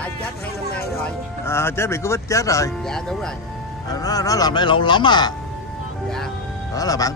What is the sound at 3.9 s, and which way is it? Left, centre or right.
A man's voice, centre.